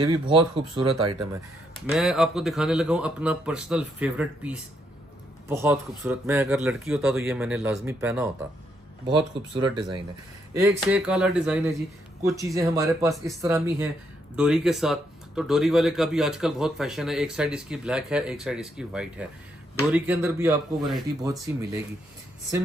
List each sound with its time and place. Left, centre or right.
0.0 s speech: centre
1.9 s speech: centre